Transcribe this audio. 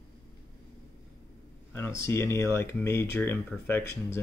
I don't see any like major imperfections.